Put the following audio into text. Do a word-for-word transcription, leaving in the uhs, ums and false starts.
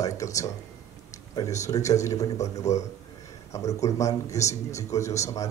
Cycle छ। अहिले सुरक्षाजीले पनि भन्नुभयो, हाम्रो कुलमान घिसिङजीको जो समाज।